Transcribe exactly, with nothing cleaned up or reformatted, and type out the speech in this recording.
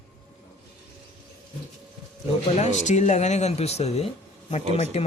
లోపల స్టీల్ లాగానే కనిపిస్తుంది, మట్టి మట్టి.